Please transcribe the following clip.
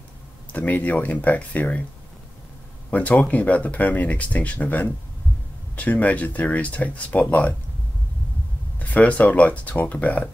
The meteor impact theory. When talking about the Permian extinction event, two major theories take the spotlight. The first I would like to talk about